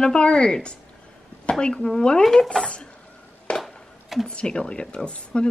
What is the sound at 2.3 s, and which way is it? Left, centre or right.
Speech, centre.